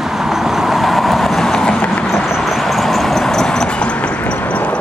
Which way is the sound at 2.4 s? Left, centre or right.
Centre.